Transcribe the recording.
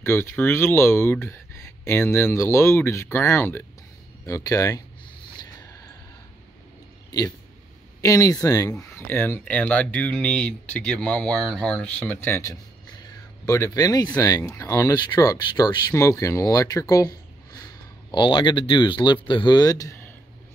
Go through the load, and then the load is grounded, okay? If anything, and I do need to give my wiring harness some attention, but if anything on this truck starts smoking electrical, all I got to do is lift the hood.